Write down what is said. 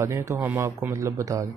दें तो हम आपको मतलब बता दें।